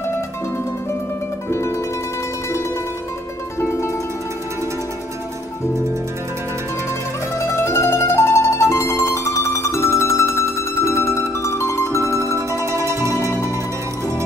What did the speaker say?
(no speech)